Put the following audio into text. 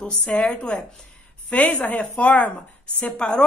O certo é, fez a reforma, separou.